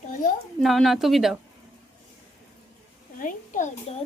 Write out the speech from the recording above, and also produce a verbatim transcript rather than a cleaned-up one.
না না, তুমি দাও।